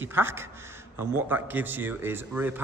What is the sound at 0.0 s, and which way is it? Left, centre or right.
A man's voice, centre.